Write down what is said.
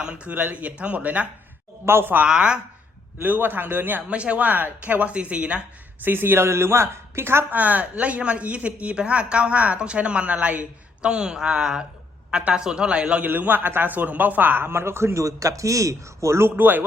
มันคือรายละเอียดทั้งหมดเลยนะ เบ้าฝา หรือว่าทางเดินเนี่ยไม่ใช่ว่าแค่วัดซีซีนะซีซีเราอย่าลืมว่าพี่ครับไล่น้ำมัน E 10 E 85 95ต้องใช้น้ำมันอะไร ต้อง อัตราส่วนเท่าไหร่ เราอย่าลืมว่าอัตราส่วนของเบ้าฝา มันก็ขึ้นอยู่กับที่หัวลูกด้วย